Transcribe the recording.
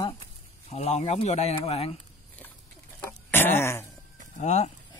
Họ lòn ống vô đây nè các bạn. Đó.